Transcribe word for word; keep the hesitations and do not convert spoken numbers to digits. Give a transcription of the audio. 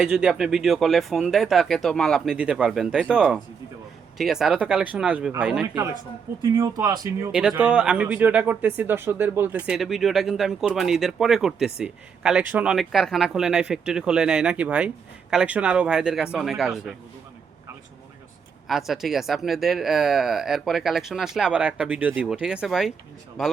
যদি আপনি ভিডিও কলে ফোন দেয়, তাকে তো মাল আপনি দিতে পারবেন, তাই তো? জি, জি, দিতে পারবো। ঠিক আছে, আরো তো কালেকশন আসবে ভাই, নাকি? কালেকশন প্রতিনিয়ত আসে, নিয়ত। এটা তো আমি ভিডিওটা করতেছি, দর্শকদের বলতেছি, এটা ভিডিওটা কিন্তু আমি কোরবানি ঈদের পরে করতেছি। কালেকশন অনেক কারখানা খোলে নাই, ফ্যাক্টরি খোলে নাই নাকি ভাই? কালেকশন আরো ভাইদের কাছে অনেক আসবে। দোকানে কালেকশন অনেক আসে। আচ্ছা ঠিক আছে, আপনাদের আহ, এরপরে কালেকশন আসলে আবার একটা ভিডিও দিব, ঠিক আছে ভাই? ইনশাআল্লাহ। ভালো।